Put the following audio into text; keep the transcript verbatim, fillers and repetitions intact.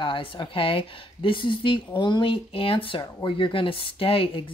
Guys, okay? This is the only answer, or you're gonna stay